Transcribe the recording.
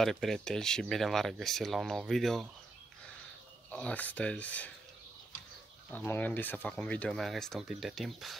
Prieteni și bine v-am regăsit la un nou video. Astăzi am gândit să fac un video, mi-am găsit un pic de timp.